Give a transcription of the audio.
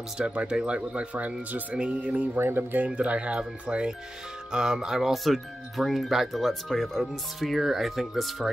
Dead by Daylight with my friends, just any random game that I have and play. I'm also bringing back the Let's Play of Odin Sphere, I think this Friday.